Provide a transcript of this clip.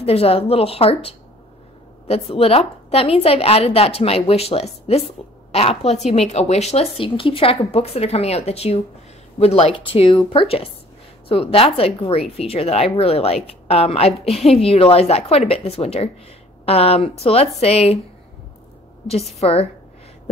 There's a little heart that's lit up. That means I've added that to my wish list. This app lets you make a wish list so you can keep track of books that are coming out that you would like to purchase. So that's a great feature that I really like. I've utilized that quite a bit this winter. So let's say, just for